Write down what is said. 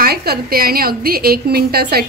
Fry करते आणि अगदी 1 मिनिटासाठी.